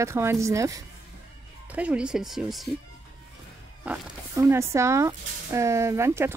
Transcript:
99. Très jolie celle-ci aussi. Ah, on a ça, 24.